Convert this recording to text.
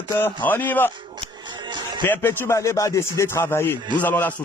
On y va. Perpétue Maleba a décidé de travailler. Nous allons la soutenir.